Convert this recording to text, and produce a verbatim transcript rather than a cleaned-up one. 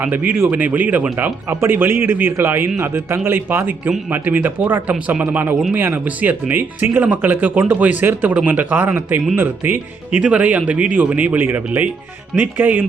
அந்த வீடியோவினை வெளியிட வேண்டாம், அப்படி வெளியிடுவீர்களாயின் அது தங்களை பாதிக்கும் மற்றும் இந்த போராட்டம் சம்பந்தமான உண்மையான விஷயத்தினை சிங்கள மக்களுக்கு கொண்டு போய் சேர்த்துவிடும் என்ற காரணத்தை முன்னிறுத்தி இதுவரை அந்த வீடியோவினை வெளியிடவில்லை. நிற்க.